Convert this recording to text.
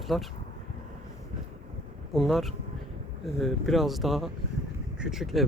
Bunlar biraz daha küçük ev.